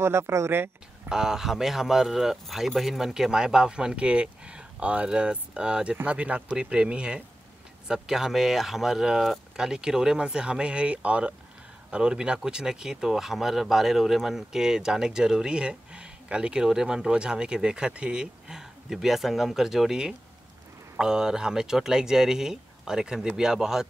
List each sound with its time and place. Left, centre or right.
0.0 s speech: right
1.0 s speech: centre
7.9 s speech: centre